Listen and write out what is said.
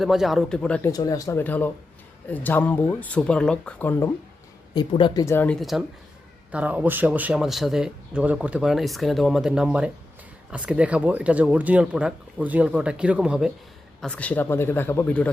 মাঝে আরও একটি প্রোডাক্ট নিয়ে চলে আসলাম, এটা হলো জাম্বু super lock condom. এই প্রোডাক্টটি যারা নিতে চান তারা অবশ্যই অবশ্যই আমাদের সাথে যোগাযোগ করতে পারেন স্ক্রিনে দেওয়া আমাদের নাম্বারে। আজকে দেখাবো এটা যে অরিজিনাল প্রোডাক্টটা কীরকম হবে আজকে সেটা আপনাদেরকে দেখাবো। ভিডিওটা।